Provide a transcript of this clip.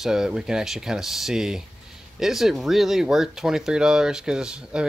So that we can actually kind of see, is it really worth $23? Because,